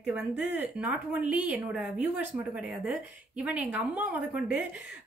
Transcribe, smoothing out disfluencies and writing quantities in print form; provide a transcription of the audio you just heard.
வந்து not only என்னோட viewers மட்டும் கிடையாது, ஈவன் எங்கள் அம்மா முதற்கொண்டு.